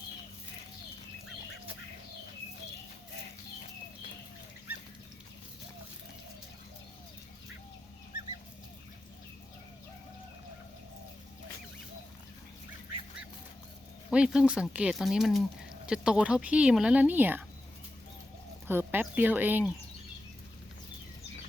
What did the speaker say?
เฮ้ยเพิ่งสังเกตตอนนี้มันจะโตเท่าพี่มันแล้วนะเนี่ย เผลอแป๊บเดียวเอง